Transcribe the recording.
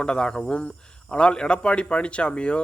கொண்டதாகவும், ஆனால் எடப்பாடி பழனிசாமியோ